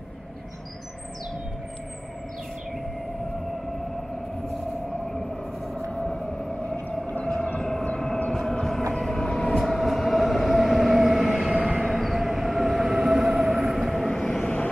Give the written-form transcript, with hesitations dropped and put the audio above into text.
(no speech)